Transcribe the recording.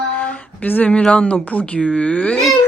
Biz Emirhan'la bugün.